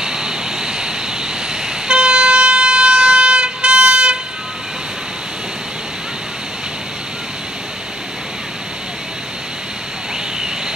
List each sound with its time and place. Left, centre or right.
0.0 s vehicle: centre